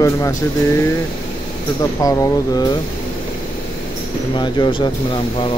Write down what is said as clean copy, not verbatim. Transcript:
Bölməsidir. Burada paroludur. Deməli, göstərmirəm parolu.